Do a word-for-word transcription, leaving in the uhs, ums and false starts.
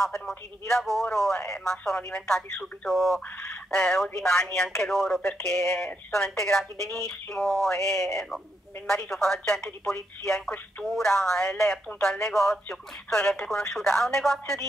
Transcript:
Per motivi di lavoro, eh, ma sono diventati subito eh, osimani anche loro, perché si sono integrati benissimo e il marito fa l'agente di polizia in questura e lei appunto al negozio, sono gente conosciuta. Ha un negozio di